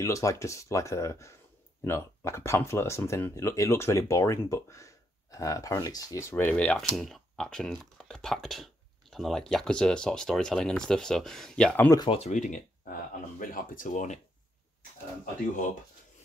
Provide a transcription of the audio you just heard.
It looks like just like a, you know, like a pamphlet or something. It looks really boring, but apparently it's really, really action packed, kind of like Yakuza sort of storytelling and stuff. So yeah, I'm looking forward to reading it, and I'm really happy to own it. I do hope.